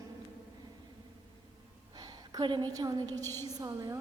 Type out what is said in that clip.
Kare mekana geçişi sağlayan.